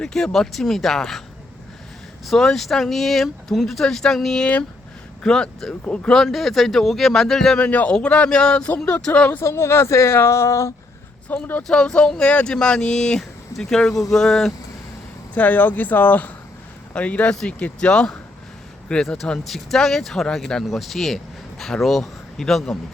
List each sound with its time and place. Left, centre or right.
0.0 s speech: centre
2.2 s speech: centre
5.8 s speech: left
6.1 s speech: centre
7.6 s speech: left
9.4 s speech: left
10.2 s a sound: left
11.3 s speech: left
11.7 s speech: centre
15.4 s speech: left; by 18.2 s centre
19.0 s speech: centre
20.7 s speech: centre